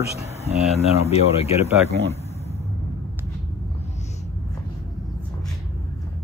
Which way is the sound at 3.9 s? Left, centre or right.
Left.